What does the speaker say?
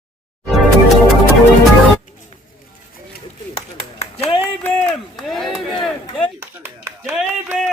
Jai Bhim! Jai Bhim!